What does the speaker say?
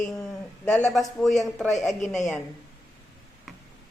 Lalabas po yung try again na yan.